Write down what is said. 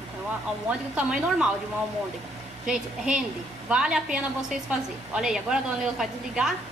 É uma almôndega do tamanho normal de uma almôndega. Gente, rende. Vale a pena vocês fazer. Olha aí, agora a dona Leusa vai desligar.